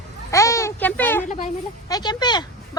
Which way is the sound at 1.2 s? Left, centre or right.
Left.